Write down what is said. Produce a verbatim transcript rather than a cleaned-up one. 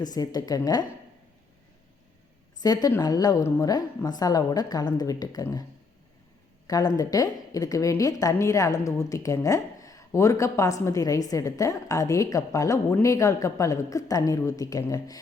சேர்த்துக்கங்க. சேர்த்து நல்லா ஒரு முறை மசாலாவோட கலந்து விட்டுக்கங்க. கலந்துட்டு இதுக்கு வேண்டிய தண்ணீரை அளந்து ஊற்றிக்கங்க. ஒரு கப் பாஸ்மதி ரைஸ் எடுத்த அதே கப்பால் ஒன்றே கால் கப் அளவுக்கு தண்ணீர் ஊற்றிக்கங்க.